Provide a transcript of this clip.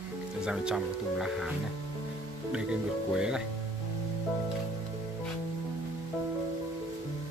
Đây ra bên trong có tùng la hán này. Đây cây nguyệt quế này.